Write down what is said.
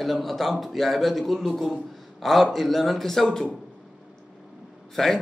إلا من أطعمته، يا عبادي كلكم عار إلا من كسوته. فعند.